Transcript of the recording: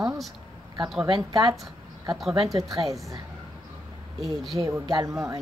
11 84 93. Et j'ai également un